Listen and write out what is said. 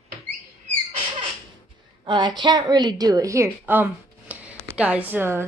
I can't really do it here. Guys,